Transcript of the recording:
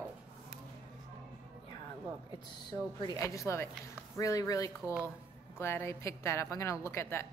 Yeah, look, it's so pretty. I just love it. Really, really cool. Glad I picked that up. I'm gonna look at that.